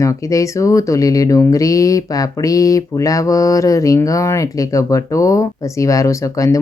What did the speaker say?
નાખી દઈશું. તો લીલી ડુંગળી, પાપડી, ફુલાવર, રીંગણ એટલે કે ભટો, પછી વારો છે.